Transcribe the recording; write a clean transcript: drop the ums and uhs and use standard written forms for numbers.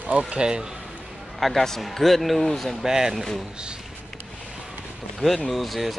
Okay, I got some good news and bad news. The good news is